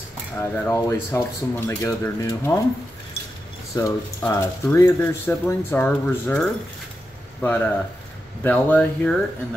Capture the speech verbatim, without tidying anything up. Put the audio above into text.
Uh, that always helps them when they go to their new home. So uh, three of their siblings are reserved, but uh, Bella here in the